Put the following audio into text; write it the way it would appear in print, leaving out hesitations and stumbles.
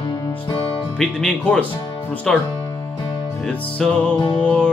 Repeat the main chorus from the start. It's so